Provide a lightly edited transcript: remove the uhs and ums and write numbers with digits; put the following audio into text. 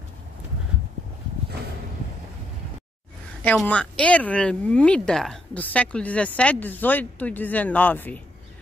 É uma ermida do século 17, 18 e 19.